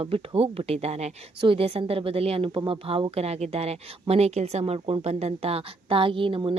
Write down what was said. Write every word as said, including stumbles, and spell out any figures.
ಬಿಟ್ಟು ಹೋಗ್ಬಿಟ್ಟಿದ್ದಾರೆ. ಸೊ ಇದೇ ಸಂದರ್ಭದಲ್ಲಿ ಅನುಪಮ ಭಾವುಕರಾಗಿದ್ದಾರೆ. ಮನೆ ಕೆಲಸ ಮಾಡ್ಕೊಂಡು ಬಂದಂಥ ತಾಯಿ ನಮ್ಮನ್ನು.